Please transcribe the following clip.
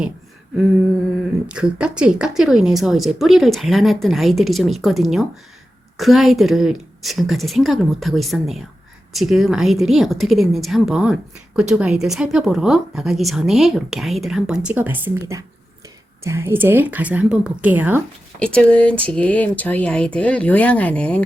그 깍지로 인해서 이제 뿌리를 잘라놨던 아이들이 좀 있거든요. 그 아이들을 지금까지 생각을 못하고 있었네요. 지금 아이들이 어떻게 됐는지 한번 그쪽 아이들 살펴보러 나가기 전에 이렇게 아이들 한번 찍어봤습니다. 자, 이제 가서 한번 볼게요. 이쪽은 지금 저희 아이들 요양하는